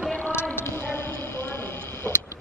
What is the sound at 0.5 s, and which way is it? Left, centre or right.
Vehicle, left.